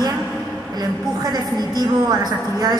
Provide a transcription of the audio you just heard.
El empuje definitivo a las actividades.